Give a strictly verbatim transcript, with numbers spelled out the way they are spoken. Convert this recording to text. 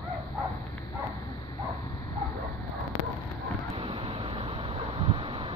(no speech)